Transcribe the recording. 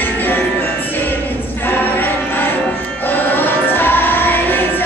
Singing power and might. Oh, tidings.